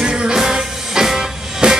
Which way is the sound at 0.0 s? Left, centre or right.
Right.